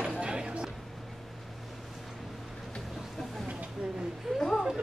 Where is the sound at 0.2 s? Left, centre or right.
Centre.